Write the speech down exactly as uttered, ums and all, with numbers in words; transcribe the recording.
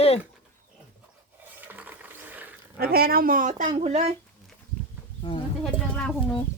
ไปแพนเอาหมอตั้งคุณเลย หนูจะเฮ็ดเรื่องราวของหนู